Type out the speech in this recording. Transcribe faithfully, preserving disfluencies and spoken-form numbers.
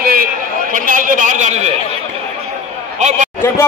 पंडाल के बाहर जाने दे। और कृपया।